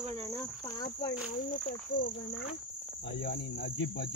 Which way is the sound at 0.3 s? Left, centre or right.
Centre.